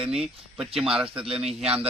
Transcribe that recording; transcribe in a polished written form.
पश्चिम महाराष्ट्रातल्यानी हे अंदाज.